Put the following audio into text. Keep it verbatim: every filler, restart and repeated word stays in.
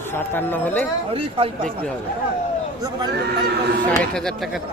সাতান্ন হলে বিক্রি হবে। ষাট হাজার টাকা।